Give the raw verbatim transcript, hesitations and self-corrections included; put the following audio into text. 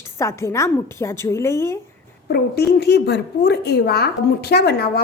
સાથેના મુઠિયા જોઈ લઈએ. પ્રોટીનથી ભરપૂર એવા મુઠિયા બનાવવા.